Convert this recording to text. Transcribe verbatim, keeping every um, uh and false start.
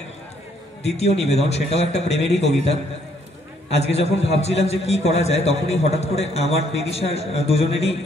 দ্বিতীয় নিবেদন, সেটাও একটা প্রেমেরই কবিতা। আজকে যখন ভাবছিলাম যে কি করা যায়, তখনই হঠাৎ করে আমার বিদিশার দুজনেরই।